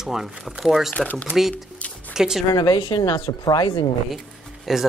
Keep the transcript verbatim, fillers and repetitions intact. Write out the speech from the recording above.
One. Of course, the complete kitchen renovation, not surprisingly, is the